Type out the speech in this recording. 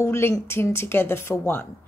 All linked in together for one.